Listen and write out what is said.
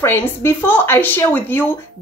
Friends, before I share with you